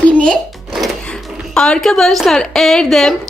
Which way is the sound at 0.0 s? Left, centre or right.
Left.